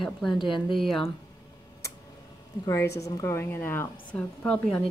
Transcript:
Help blend in the grays as I'm growing it out. So probably I need